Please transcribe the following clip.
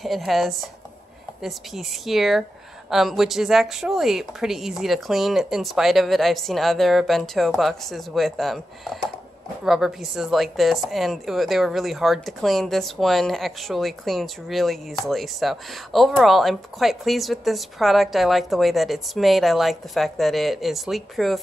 It has this piece here, which is actually pretty easy to clean. In spite of it, I've seen other bento boxes with rubber pieces like this, and they were really hard to clean. This one actually cleans really easily. So overall, I'm quite pleased with this product. I like the way that it's made. I like the fact that it is leak-proof.